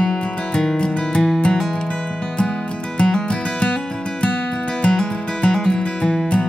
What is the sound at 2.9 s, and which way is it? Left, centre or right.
Music, left.